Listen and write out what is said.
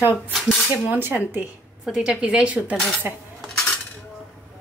সব দেখে মন শান্তি, প্রতিটা পিজাই সুন্দর হয়েছে।